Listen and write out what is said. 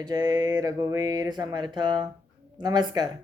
जय रघुवीर समर्थ. नमस्कार.